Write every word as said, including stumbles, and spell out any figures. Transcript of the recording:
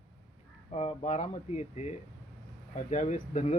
अ, बारामती येथे अ, ज्यावेळेस धनगर.